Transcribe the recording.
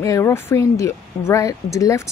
Roughing the left.